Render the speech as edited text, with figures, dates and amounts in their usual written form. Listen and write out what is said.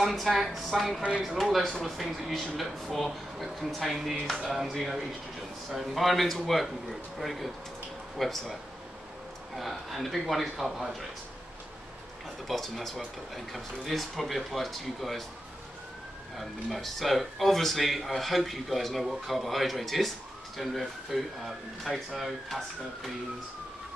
Suntans, sun creams, and all those sort of things that you should look for that contain these xenoestrogens. So Environmental Working Group, very good website. And the big one is carbohydrates at the bottom, that's why I put that in capital. This probably applies to you guys the most. So obviously, I hope you guys know what carbohydrate is. It's generally food, potato, pasta, beans.